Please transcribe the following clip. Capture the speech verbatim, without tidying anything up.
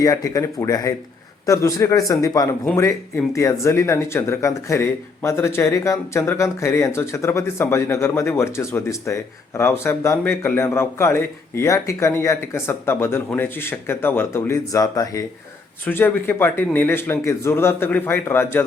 या ठिकाणी पुढे आहेत. तर दुसरीकडे संदीपान भुमरे, इम्तियाज जलील आणि चंद्रकांत खैरे. मात्र चैरेकांत चंद्रकांत खैरे यांचं छत्रपती संभाजीनगरमध्ये वर्चस्व दिसतंय. रावसाहेब दानवे, कल्याणराव काळे या ठिकाणी या ठिकाणी सत्ता बदल होण्याची शक्यता वर्तवली जात आहे. सुजय विखे पाटील, निलेश लंके जोरदार तगडी फाईट राज्यात.